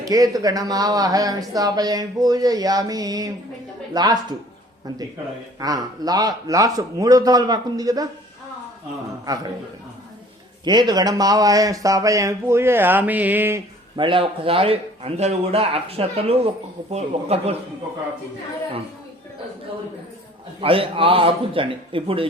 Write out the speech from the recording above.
కేతుగణమావాహయామి స్థాపయామి పూజయామి. లాస్ట్ అంతే. లాస్ట్ మూడో తమలపాకు ఉంది కదా అక్కడ. కేతుగణమావాహయామి స్థాపయామి పూజయామి. మళ్ళీ ఒక్కసారి అందరూ కూడా అక్షతలు ఒక్క అది ఆకుంచండి ఇప్పుడు.